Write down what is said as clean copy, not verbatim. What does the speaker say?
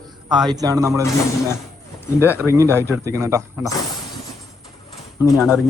ആ ഹൈറ്റിലാണ് നമ്മൾ എന്ത് ചെയ്തിരിക്കുന്നത്, ഇതിന്റെ റിങ്ങിന്റെ ഹൈറ്റ് എടുത്തിരിക്കുന്നത് കേട്ടോ. കണ്ടോ, ഇങ്ങനെയാണ് റിങ്.